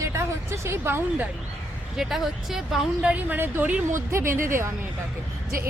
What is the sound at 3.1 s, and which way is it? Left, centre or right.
A woman's voice, right.